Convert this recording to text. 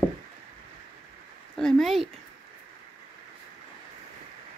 Hello, mate.